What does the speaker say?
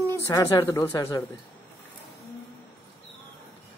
سائیڈ سائیڈ تے ڈول، سائیڈ سائیڈ تے۔